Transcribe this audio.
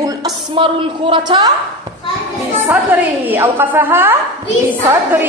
الأسمر الكرة بصدره، أوقفها بصدره.